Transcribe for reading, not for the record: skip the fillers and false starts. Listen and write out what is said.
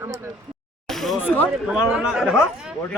তোমার না দেখো।